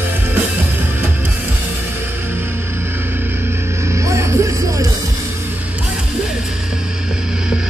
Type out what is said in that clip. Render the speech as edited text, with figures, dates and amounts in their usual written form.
Euer Pit, Leute! Euer Pit!